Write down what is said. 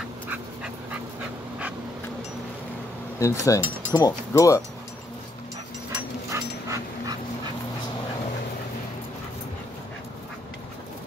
Insane. Come on, go up.